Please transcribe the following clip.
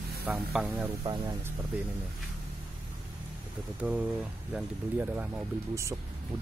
Tampangnya rupanya seperti ini nih. Betul-betul yang dibeli adalah mobil busuk.